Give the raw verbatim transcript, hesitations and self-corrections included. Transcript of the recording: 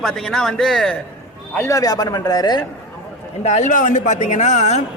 பார்த்தீங்கன்னா வந்து அல்வா வியாபாரம் பண்ணுறாரு. இந்த அல்வா வந்து பார்த்தீங்கன்னா.